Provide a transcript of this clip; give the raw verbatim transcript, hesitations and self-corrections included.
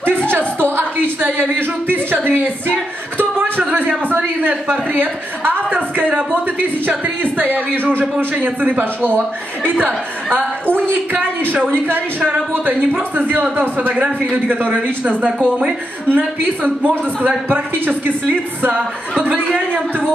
тысяча сто, отлично, я вижу, тысяча двести. Кто больше, друзья, посмотрите на этот портрет. Авторской работы тысяча триста, я вижу, уже повышение цены пошло. Итак, уникальнейшая, уникальнейшая работа. Не просто сделана там с фотографией люди, которые лично знакомы. Написан, можно сказать, практически с лица, под влиянием творчества.